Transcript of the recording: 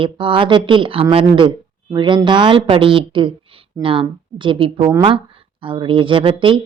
பாதத்தில் அமர்ந்து முழந்தாள் படியிட்டு நாம் ஜெபிப்போமா? அவருடைய ஜெபத்தை.